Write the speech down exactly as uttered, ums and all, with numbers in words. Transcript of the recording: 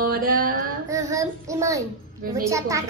Aham. Uhum. E mãe, eu vou te atacar.